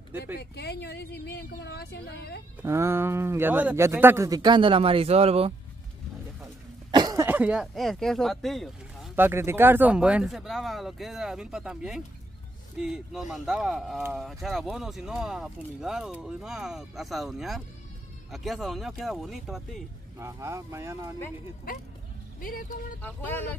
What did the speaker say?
De pequeño, dice, y miren cómo lo va haciendo, ¿ve? Ah, ya te está criticando la Marisol, vos. Ya, es que eso. Para criticar son buenos. Sembraba lo que era la milpa también. Y nos mandaba a echar abonos, si no a fumigar o no a asadonear. Aquí asadoneado queda bonito a ti. Ajá, mañana va a venir viejito. Mire cómo lo